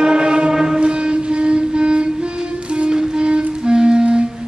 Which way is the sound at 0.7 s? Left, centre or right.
Right.